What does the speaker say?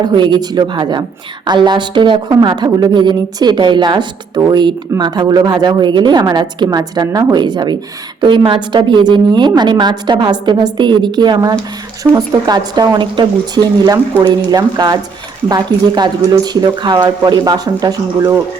হয়ে গেছিলো ভাজা। আর লাস্টে দেখো মাথাগুলো ভেজে নিচ্ছি, এটাই লাস্ট। তো এই মাথাগুলো ভাজা হয়ে গেলেই আমার আজকে মাছ রান্না হয়ে যাবে। তো এই মাছটা ভেজে নিয়ে, মানে মাছটা ভাজতে ভাজতে এদিকে আমার সমস্ত কাজটা অনেকটা গুছিয়ে নিলাম, করে নিলাম কাজ। বাকি যে কাজগুলো ছিল খাওয়ার পরে বাসন টাসনগুলো।